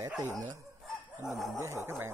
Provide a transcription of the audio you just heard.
Rẻ tiền nữa. Mình giới thiệu các bạn.